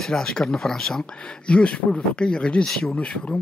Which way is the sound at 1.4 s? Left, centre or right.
Left.